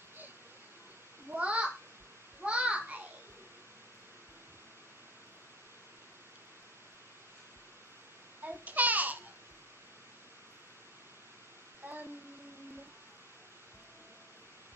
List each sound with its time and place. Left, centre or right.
1.3 s a sound: right
8.5 s babbling: right
11.8 s child singing: right